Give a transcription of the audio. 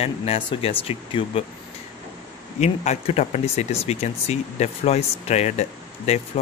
And nasogastric tube. In acute appendicitis, we can see Dieulafoy's triad.